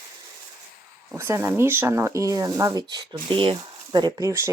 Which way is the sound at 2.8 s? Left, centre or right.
Right.